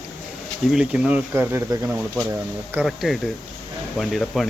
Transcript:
ഈ വിളിക്കുന്ന ആൾക്കാരുടെ അടുത്തൊക്കെ നമ്മൾ പറയാറുള്ളത് കറക്റ്റായിട്ട് വണ്ടിയുടെ പണി.